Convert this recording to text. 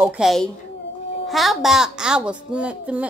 Okay. How about I was